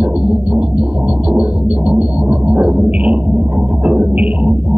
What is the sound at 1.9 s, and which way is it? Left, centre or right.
Music, centre.